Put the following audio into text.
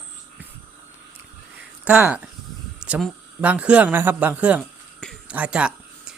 ถ้า บางเครื่องนะครับ บางเครื่อง อาจจะ